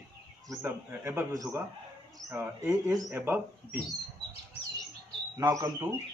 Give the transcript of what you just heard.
मतलब above use होगा। A is above B. Now come to